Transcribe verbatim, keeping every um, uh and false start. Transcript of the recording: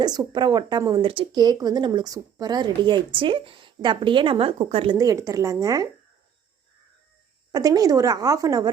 சூப்பராக ஒட்டாமல் வந்துருச்சு. கேக் வந்து நம்மளுக்கு சூப்பராக ரெடி ஆயிடுச்சு. இது அப்படியே நம்ம குக்கர்லேருந்து எடுத்துடலாங்க. பார்த்திங்கன்னா இது ஒரு of an hour.